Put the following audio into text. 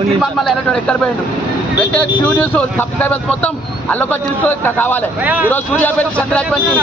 తీన్మార్ మల్లన్న ఎక్కడ పోయిండు? వెంటనే Q news subscribers మొత్తం అల్లొక న్యూస్ కావాలి. ఈరోజు సూర్యాపేట చంద్రపంచి.